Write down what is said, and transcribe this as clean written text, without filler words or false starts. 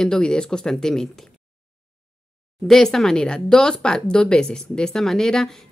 Videos constantemente. De esta manera, dos veces, de esta manera.